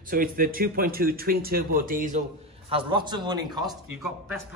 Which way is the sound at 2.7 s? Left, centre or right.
Centre.